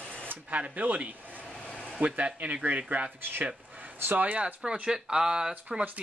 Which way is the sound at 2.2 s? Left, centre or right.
Right.